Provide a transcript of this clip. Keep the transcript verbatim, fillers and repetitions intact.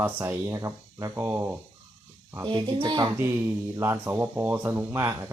ราศัยนะครับ แล้วก็ อ่าเป็นกิจกรรมที่ลานสวปสนุกมากนะครับ